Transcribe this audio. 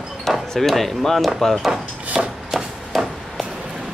Sabi na, iman bhal.